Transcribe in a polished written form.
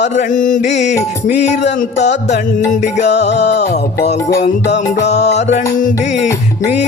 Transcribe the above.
రండి మీరంతా దండిగా, పాల్గొందాం రండి. మీ.